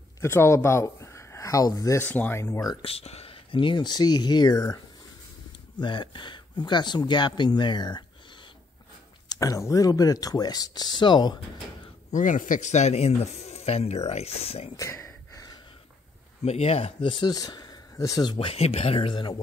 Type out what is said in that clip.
It's all about how this line works. And you can see here that we've got some gapping there and a little bit of twist. So we're going to fix that in the fender, I think. But yeah, this is way better than it was.